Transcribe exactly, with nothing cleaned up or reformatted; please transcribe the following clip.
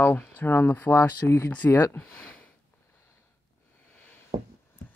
I'll turn on the flash so you can see it.